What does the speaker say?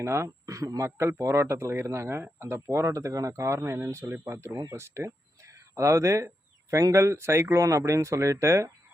மக்கள் போராட்டத்தில் இருந்தாங்க. அந்த போராட்டத்துக்கான காரணம் என்னென்னு சொல்லி பார்த்துருவோம் ஃபஸ்ட்டு. அதாவது ஃபெங்கல் சைக்ளோன் அப்படின்னு சொல்லிட்டு.